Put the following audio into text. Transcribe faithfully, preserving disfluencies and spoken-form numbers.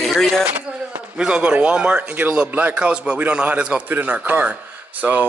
Here yet. We're gonna go to Walmart and get a little black couch, but we don't know how that's gonna fit in our car. So.